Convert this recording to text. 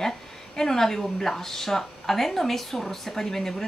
E non avevo blush. Avendo messo un rossetto, poi dipende pure.